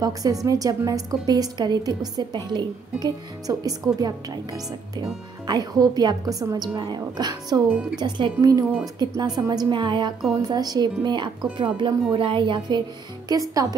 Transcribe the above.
Boxes में जब मैं इसको पेस्ट कर रही थी उससे पहले ही। ओके, सो इसको भी आप ट्राई कर सकते हो। I hope ये आपको समझ में आया होगा। So just let me know कितना समझ में आया, कौन सा शेप में आपको प्रॉब्लम हो रहा है या फिर किस टॉपिक।